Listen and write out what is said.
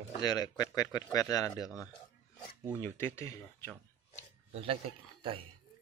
Bây giờ lại quẹt quẹt quẹt quẹt ra là được mà. U nhiều tiết thế. Chọn. Rồi lách tẩy.